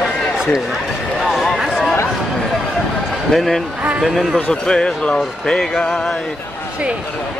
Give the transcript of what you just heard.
Sí. Venen dos o tres, la Ortega. I... Sí.